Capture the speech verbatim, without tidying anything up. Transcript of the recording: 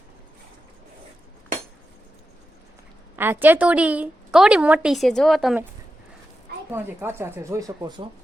આ ચેતુડી કવડી મોટી છે, જુઓ તમે. જે કાચા છે, જોઈ શકો છો.